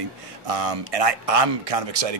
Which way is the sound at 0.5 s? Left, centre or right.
Right.